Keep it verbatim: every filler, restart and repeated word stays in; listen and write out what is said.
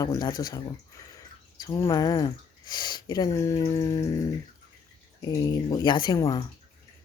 나도 사고. 정말 이런 이 뭐 야생화.